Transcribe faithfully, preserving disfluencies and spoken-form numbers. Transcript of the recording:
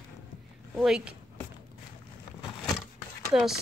Like the